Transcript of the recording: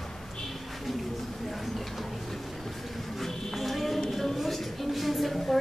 Well, the most influential.